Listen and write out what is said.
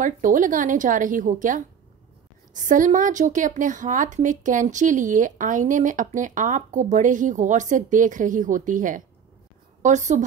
पर टो लगाने जा रही हो क्या? सलमा जो कि अपने हाथ में कैंची लिए आईने में अपने आप को बड़े ही गौर से देख रही होती है और।